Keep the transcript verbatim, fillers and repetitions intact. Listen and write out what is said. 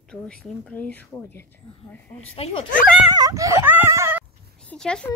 Что с ним происходит? Ага, он встает. Сейчас он.